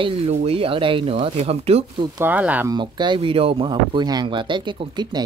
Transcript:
Lưu ý ở đây nữa thì hôm trước tôi có làm một cái video mở hộp khui hàng và test cái con kit này.